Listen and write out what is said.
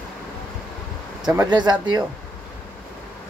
समझ रहे साथियों?